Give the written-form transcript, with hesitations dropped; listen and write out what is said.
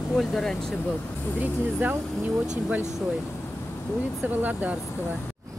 Ольда раньше был. Зрительный зал не очень большой. Улица Володарского.